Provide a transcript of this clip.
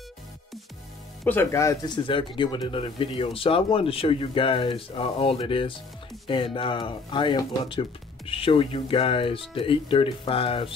What's up, guys? This is Eric again with another video. So I wanted to show you guys all of this, and I am going to show you guys the 835